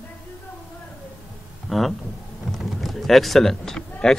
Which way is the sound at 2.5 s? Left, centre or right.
Centre.